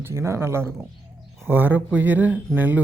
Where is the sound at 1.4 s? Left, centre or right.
Right.